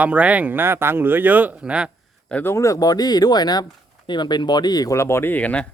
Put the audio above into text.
ความแรงนะตังค์เหลือเยอะนะ แต่ต้องเลือก body ด้วยนะครับ นี่มันเป็น body คนละ body กันนะ